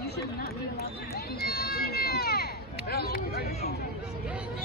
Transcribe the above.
You should not be.